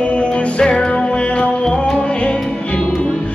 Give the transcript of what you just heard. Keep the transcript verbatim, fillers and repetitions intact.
Was there when I wanted you.